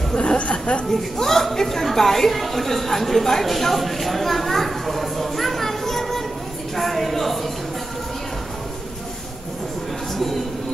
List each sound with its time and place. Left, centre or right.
0.4 s speech: left
0.8 s a woman's voice: centre
10.1 s a man's voice: centre